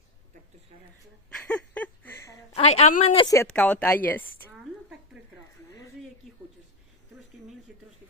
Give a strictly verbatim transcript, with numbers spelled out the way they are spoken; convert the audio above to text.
Так то ж хорошо. То ж хорошо. А, а в мене сітка ота є. А, ну так прекрасно. Ложи, які хочеш. Трошки мельче, трошки.